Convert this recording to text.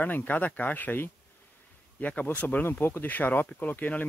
Em cada caixa aí. E acabou sobrando um pouco de xarope, coloquei no